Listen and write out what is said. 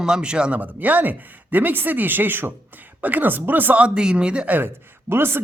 Bir şey anlamadım. Yani demek istediği şey şu. Bakınız, burası ad değil miydi? Evet. Burası.